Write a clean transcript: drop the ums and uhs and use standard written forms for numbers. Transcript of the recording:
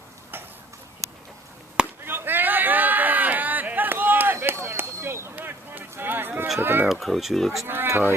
Go check him out, Coach. He looks tired.